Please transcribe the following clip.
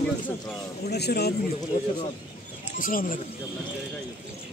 थोड़ा शराब। अस्सलाम वालेकुम।